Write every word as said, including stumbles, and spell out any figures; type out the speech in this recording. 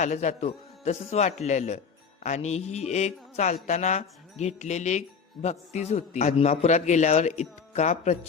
चालत जातो तसंच वाटलेलं आणि ही एक चालताना घेतलेली एक भक्तीच होती. आदमापुरात गेल्यावर इतका प्रच.